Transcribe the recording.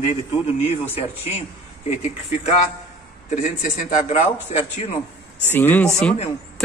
Dele tudo, nível certinho, ele tem que ficar 360 graus certinho, não tem problema nenhum.